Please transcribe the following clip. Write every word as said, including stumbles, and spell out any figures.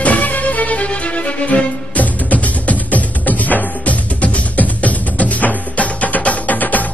(no speech)